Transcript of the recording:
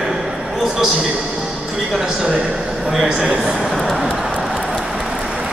もう少し首から下でお願いしたいです。